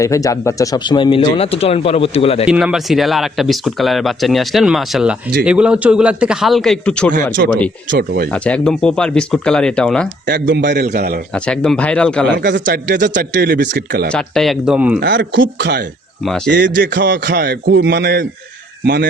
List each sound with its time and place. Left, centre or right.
0.0 s speech: centre
2.5 s speech: centre
7.9 s a man's voice: right
8.3 s speech: centre
10.2 s a man's voice: right
11.3 s speech: centre
12.4 s a man's voice: right
14.1 s speech: centre
15.0 s a man's voice: right